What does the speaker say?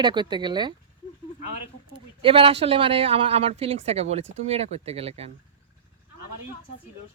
এটা করতে গেলে আমার খুব খুব ইচ্ছা। এবার আসলে মানে আমার আমার ফিলিংস থেকে বলেছি, তুমি এটা করতে গেলে কেন? আমার ইচ্ছা ছিল।